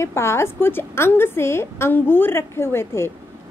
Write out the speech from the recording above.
पास कुछ अंग से अंगूर रखे हुए थे।